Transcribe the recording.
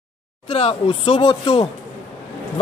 Sutra u subotu.